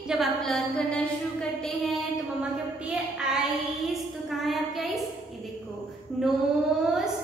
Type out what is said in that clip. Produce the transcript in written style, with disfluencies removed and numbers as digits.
जब आप लर्न करना शुरू करते हैं तो मम्मा क्या बोलती है? आईज। तो कहाँ है आपके आईज? ये देखो, नोज।